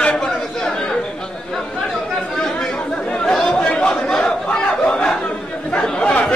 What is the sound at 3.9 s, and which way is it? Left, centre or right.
Chatter, centre.